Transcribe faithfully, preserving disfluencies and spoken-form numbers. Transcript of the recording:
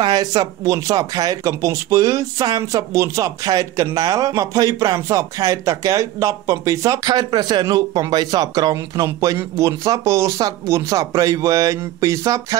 សែសិបបួនសព ខេត្តកំពង់ស្ពឺសាមសិបបួនសព ខេត្តកណ្ដាលម្ភៃប្រាំសព ខេត្តតាកែវដប់ប្រាំពីរសព ខេត្តព្រះសីហនុប្រាំបីសព ក្រុងភ្នំពេញបួនសព ពោធិ៍សាត់បួនសព ព្រៃវែងពីរសព។